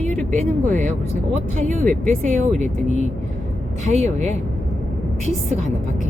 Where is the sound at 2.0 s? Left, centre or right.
Right.